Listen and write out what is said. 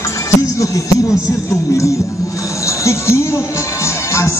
¿Qué es lo que quiero hacer con mi vida? ¿Qué quiero hacer?